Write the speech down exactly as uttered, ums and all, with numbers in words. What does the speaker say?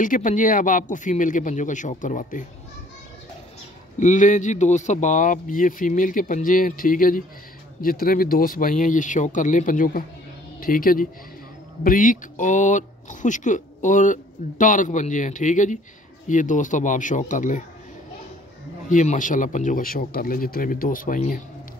के पंजे हैं, अब आपको फीमेल के पंजों का शौक़ करवाते हैं। ले जी दोस्त अब आप, ये फीमेल के पंजे हैं, ठीक है जी। जितने भी दोस्त भाई हैं ये शौक़ कर लें पंजों का, ठीक है जी। बारीक और खुश्क और डार्क पंजे हैं, ठीक है जी। ये दोस्त अब आप शौक़ कर लें, ये माशाल्लाह पंजों का शौक़ कर लें जितने भी दोस्त भाई हैं।